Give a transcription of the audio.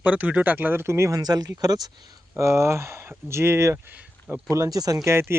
परत व्हिडिओ टाकला तर तुम्ही म्हणसाल की खरंच जे फुलांची संख्या आहे ती.